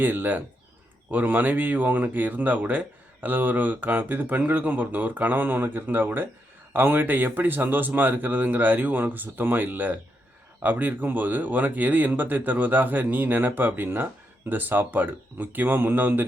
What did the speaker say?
இல்லை. ஒரு மனைவி உனக்கு இருந்தால் கூட, அல்லது இது பெண்களுக்கும் பொருந்தும், ஒரு கணவன் உனக்கு இருந்தால் கூட அவங்ககிட்ட எப்படி சந்தோஷமாக இருக்கிறதுங்கிற அறிவு உனக்கு சுத்தமாக இல்லை. அப்படி இருக்கும்போது உனக்கு எது இன்பத்தை தருவதாக நீ நினைப்ப அப்படின்னா இந்த சாப்பாடு. முக்கியமாக முன்ன வந்து.